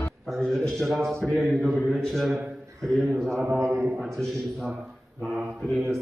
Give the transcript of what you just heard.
Takže ešte raz príjemný dobrý večer, príjemnú zábavu a teším sa na príjemné.